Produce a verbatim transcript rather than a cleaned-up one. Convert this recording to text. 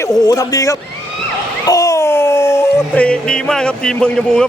โอ้โหทำดีครับ โอ้ เตะดีมากครับทีมเพิงชมพูครับ